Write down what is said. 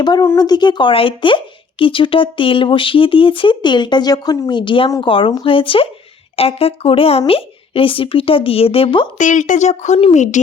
এবার অন্যদিকে কড়াইতে কিছুটা তেল বসিয়ে দিয়েছি। তেলটা যখন মিডিয়াম গরম হয়েছে, এক এক করে আমি রেসিপিটা দিয়ে দেব। তেলটা যখন মিডিয়াম